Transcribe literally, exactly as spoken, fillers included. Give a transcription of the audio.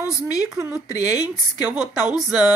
Os micronutrientes que eu vou estar usando.